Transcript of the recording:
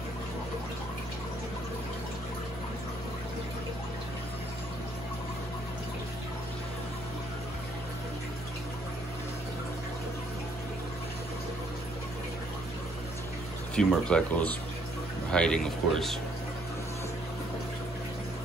A few more plecos hiding, of course.